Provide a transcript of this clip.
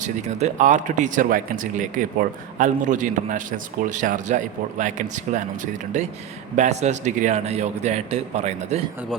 ചെയ്തിരിക്കുന്നത്. Art teacher വാക്കൻസികളിലേക്ക് ഇപ്പോൾ Al Muruj international school Sharjah ഇപ്പോൾ വാക്കൻസികൾ അനൗൺസ് ചെയ്തിട്ടുണ്ട്. ബാച്ചിലേഴ്സ് ഡിഗ്രിയാണ് യോഗ്യതയായിട്ട് പറയുന്നത്. അതുപോലെ.